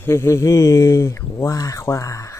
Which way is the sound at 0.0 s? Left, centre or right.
Left.